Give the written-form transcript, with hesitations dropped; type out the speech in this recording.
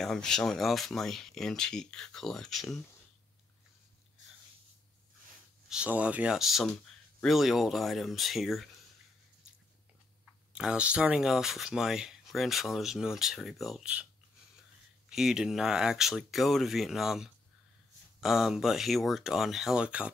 I'm showing off my antique collection. So I've got some really old items here. Starting off with my grandfather's military belt. He did not actually go to Vietnam, but he worked on helicopters.